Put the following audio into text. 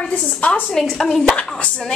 This is Austin, I mean not Austin.